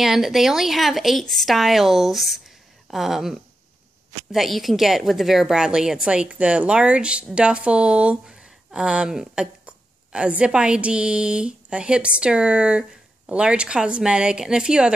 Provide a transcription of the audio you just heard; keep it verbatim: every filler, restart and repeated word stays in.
And they only have eight styles um, that you can get with the Vera Bradley. It's like the large duffel, um, a, a zip I D, a hipster, a large cosmetic, and a few other.